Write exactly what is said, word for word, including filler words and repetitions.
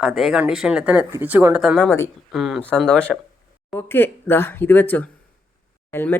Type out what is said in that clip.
അതേ കണ്ടീഷനിൽ തന്നെ തിരിച്ചു കൊണ്ട് തന്നാൽ മതി. സന്തോഷം. ഓക്കെ, ദാ ഇത് വെച്ചോ. ഹെൽമെറ്റ്.